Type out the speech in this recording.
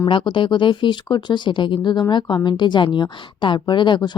তোমরা কোথায় কোথায় ফিস্ট করছো সেটা কিন্তু তোমরা কমেন্টে জানিও। তারপরে দেখো।